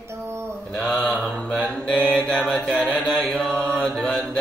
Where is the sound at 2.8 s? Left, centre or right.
Centre.